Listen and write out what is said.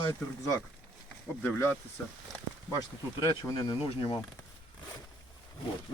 Рюкзак обдивлятися. Бачите, тут речі, вони не нужні вам. От.